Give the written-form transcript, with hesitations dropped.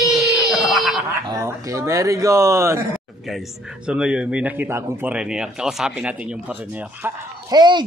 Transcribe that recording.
Okay, very good. Guys, so ngayon may nakita akong foreigner. Kausapin natin yung foreigner. Hey!